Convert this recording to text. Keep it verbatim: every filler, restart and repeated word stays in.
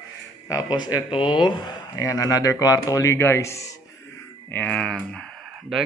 Tapos ito, ayan, another kwarto uli guys. Ayan.